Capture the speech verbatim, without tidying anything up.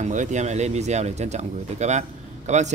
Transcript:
Mới thì em lại lên video để trân trọng gửi tới các bác. Các bác.